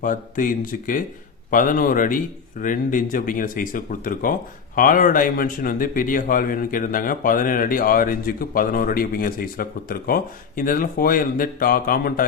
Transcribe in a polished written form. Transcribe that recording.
10 இன்ச்சுக்கு 11 அடி 2 இன்ச்சு அப்படிங்கிற சைஸில் கொடுத்துருக்கோம். ஹாலோட டைமென்ஷன் வந்து பெரிய ஹால் வேணும்னு கேட்டிருந்தாங்க. 17 அடி 6 இன்ச்சுக்கு 11 அடி அப்படிங்கிற சைஸில் கொடுத்துருக்கோம். இந்த இடத்துல ஃபோயர் வந்து காமன்.